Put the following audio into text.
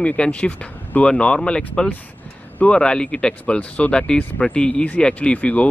You can shift to a normal Xpulse to a rally kit Xpulse. So that is pretty easy actually if you go